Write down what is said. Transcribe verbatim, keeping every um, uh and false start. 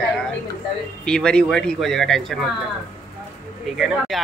Fever ही हुआ है, ठीक हो जाएगा, टेंशन मत लेना, ठीक है ना।